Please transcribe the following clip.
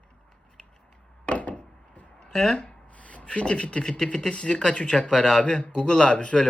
He? Fiti fiti fiti fiti sizin kaç uçak var abi? Google abi söyle.